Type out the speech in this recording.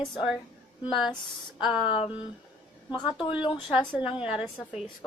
Or mas makatulong siya sa nangyari sa face ko.